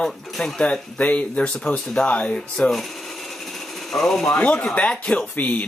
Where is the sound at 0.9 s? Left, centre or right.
Left.